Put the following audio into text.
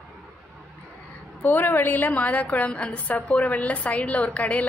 போகிற வழியில் மாதாக்குளம் அந்த போகிற வழியில் சைடில் ஒரு கடையில்.